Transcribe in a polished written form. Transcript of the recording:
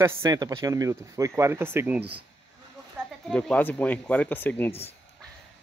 60 para chegar no minuto. Foi 40 segundos. Deu quase bom, hein? 40 segundos.